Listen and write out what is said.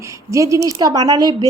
যে জিনিসটা বানালে।